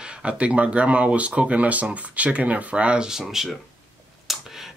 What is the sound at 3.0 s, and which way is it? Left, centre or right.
Speech, centre.